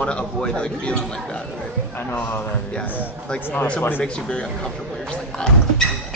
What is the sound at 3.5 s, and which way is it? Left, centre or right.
Speech, centre.